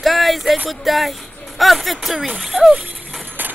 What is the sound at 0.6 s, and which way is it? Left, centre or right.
A woman's voice, centre.